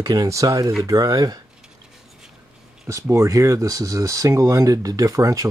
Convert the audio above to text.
Looking inside of the drive, this board here, this is a single-ended differential